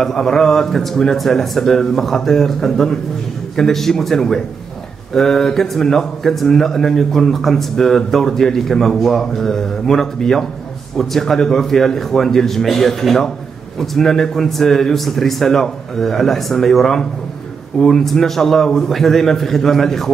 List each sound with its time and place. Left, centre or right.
0.0 s a man's voice: centre